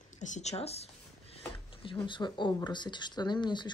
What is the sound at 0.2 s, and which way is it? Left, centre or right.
Speech, left.